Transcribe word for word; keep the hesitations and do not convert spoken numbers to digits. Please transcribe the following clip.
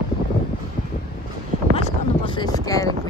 Mas quando vocês querem